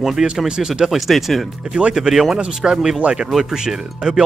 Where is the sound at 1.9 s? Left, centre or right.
Centre.